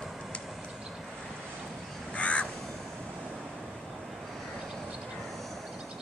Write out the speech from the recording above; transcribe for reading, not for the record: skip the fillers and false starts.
(no speech)